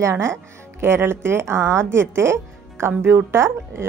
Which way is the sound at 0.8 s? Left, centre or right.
Right.